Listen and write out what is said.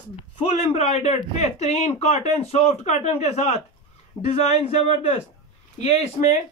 Full embroidered, बेहतरीन cotton, soft cotton के साथ, डिजाइन जबरदस्त। ये इसमें।